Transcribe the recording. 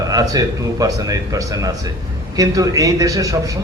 আছে, 2%, 8% আছে, কিন্তু এই দেশে সবসময়।